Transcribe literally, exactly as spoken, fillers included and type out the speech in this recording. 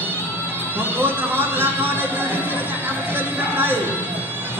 បង្គោលក្រហមកីឡាករនៃព្រះរាជាណាចក្រកម្ពុជាលីភក្តី។